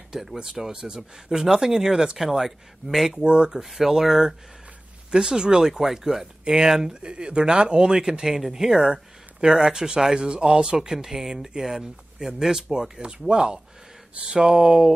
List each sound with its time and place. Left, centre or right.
0.1 s a man's voice: centre
1.1 s speech: centre
3.3 s a man's voice: right
3.5 s speech: centre
5.1 s speech: centre
7.0 s a man's voice: right
14.4 s speech: centre